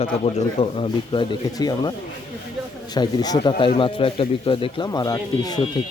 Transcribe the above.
টাকা পর্যন্ত বিক্রয় দেখেছি আমরা। 3700 টাকা এই মাত্র একটা বিক্রয় দেখলাম, আর 3800 থেকে।